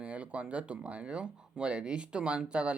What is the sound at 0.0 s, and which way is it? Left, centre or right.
Speech, right.